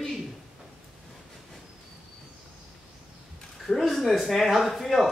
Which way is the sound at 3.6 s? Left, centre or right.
Centre.